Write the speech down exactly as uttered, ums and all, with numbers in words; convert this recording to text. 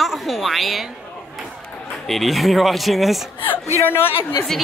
Not Hawaiian. Eighty, if you're watching this. We don't know ethnicity.